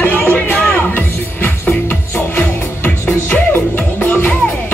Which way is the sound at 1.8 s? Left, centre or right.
Left.